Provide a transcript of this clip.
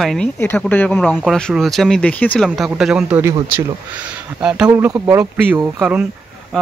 হয়নি। এই ঠাকুরটা যেরকম রং করা শুরু হয়েছে, আমি দেখিয়েছিলাম ঠাকুরটা যখন তৈরি হচ্ছিল। ঠাকুরগুলো খুব বড় প্রিয়, কারণ।